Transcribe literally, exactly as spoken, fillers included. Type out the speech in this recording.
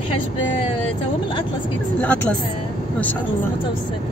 الحاجب تا هو من الأطلس كيتسمى. الأطلس. آه. ما شاء الله. المتوسط.